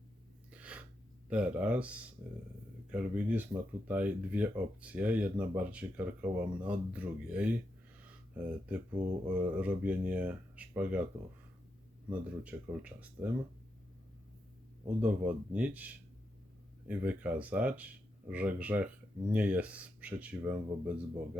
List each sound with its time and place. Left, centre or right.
0.5 s gasp: centre
1.3 s speech: centre
12.1 s speech: centre
14.8 s speech: centre